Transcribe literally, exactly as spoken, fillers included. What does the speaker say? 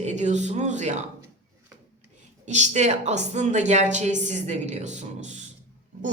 Ediyorsunuz ya. İşte aslında gerçeği siz de biliyorsunuz.